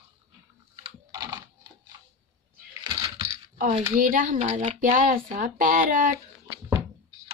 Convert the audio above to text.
और ये रहा हमारा प्यारा सा पैरट।